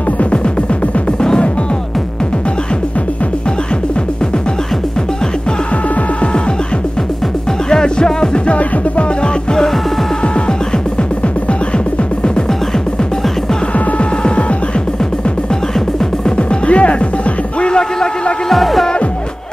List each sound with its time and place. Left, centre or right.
1.2 s music: centre
7.7 s music: centre
8.5 s music: left
13.7 s music: left
16.3 s music: left
18.5 s music: centre